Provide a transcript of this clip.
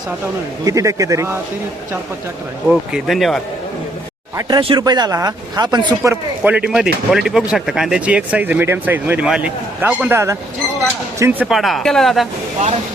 किती टक्के तरी? तरी 4-5 ट्रॅक्टर आहे. ओके, धन्यवाद. 1800 रुपये झाला हा. हा पण सुपर क्वालिटीमध्ये, क्वालिटी बघू शकता कांद्याची. एक size, medium size मध्ये माल आहे. गाव कोणता दादा? चिंचपाडा. केला दादा?